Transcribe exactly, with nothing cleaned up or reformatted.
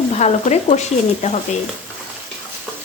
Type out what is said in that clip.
ভালো করে কষিয়ে নিতে হবে।